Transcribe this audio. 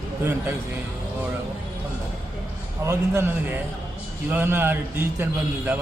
Taxi ಬಂದ. ಅವಾಗಿಂದ ನನಗೆ ಇವಾಗಿನ ಡಿಜಿಟಲ್ ಬಂದಿದೆ.